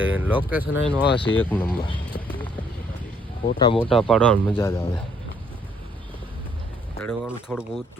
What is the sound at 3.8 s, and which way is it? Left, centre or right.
Speech, centre.